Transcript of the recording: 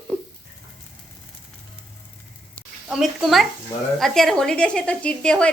અમિત કુમાર, અત્યારે હોલિડે છે તો ચીટ ડે હોય.